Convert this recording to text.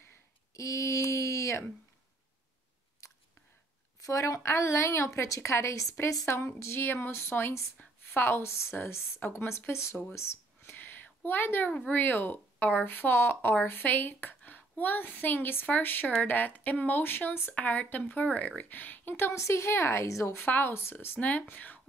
E foram além ao praticar a expressão de emoções falsas, algumas pessoas. Whether real or fake, one thing is for sure, that emotions are temporary. Então, se reais ou falsas, né?